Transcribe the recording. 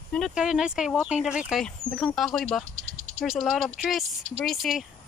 Nindot kayo, nice kay walking diri kay daghang kahoy ba. There's a lot of trees, breezy.